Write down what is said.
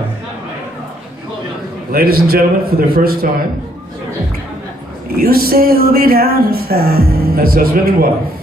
Ladies and gentlemen, for their first time, You say you'll be down in 5. As husband and wife.